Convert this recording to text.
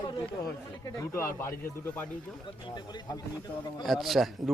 দুটো, আর বাড়িতে দুটো পাঠিয়েছো। আচ্ছা।